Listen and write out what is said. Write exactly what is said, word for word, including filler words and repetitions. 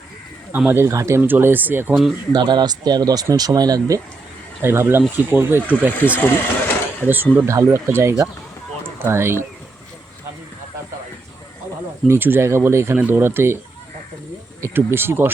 আমাদের ঘাটে আমি চলে এসেছি। এখন দাদার আসতে আরও দশ মিনিট সময় লাগবে, তাই ভাবলাম কি করব, একটু প্র্যাকটিস করি। এটা সুন্দর ঢালু একটা জায়গা, তাই নিচু জায়গা বলে এখানে দৌড়াতে একটু বেশি কষ্ট।